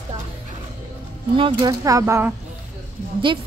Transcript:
No, just have a different.